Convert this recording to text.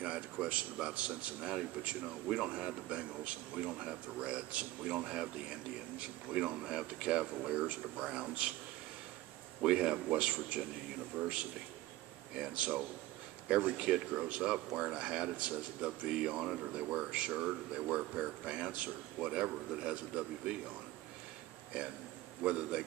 I had a question about Cincinnati, but we don't have the Bengals, and we don't have the Reds, and we don't have the Indians, and we don't have the Cavaliers or the Browns. We have West Virginia University. And so every kid grows up wearing a hat that says a WV on it, or they wear a shirt, or they wear a pair of pants, or whatever that has a WV on it. And whether they